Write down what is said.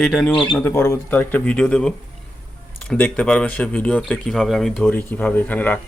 এটা নিয়েও আপনাদের পরবর্তীতে আরেকটা ভিডিও দেবো, দেখতে পারবেন সে ভিডিওতে কিভাবে আমি ধরি, কিভাবে এখানে রাখতে।